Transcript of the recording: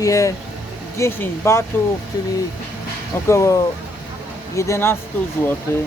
10 batów, czyli około 11 zł.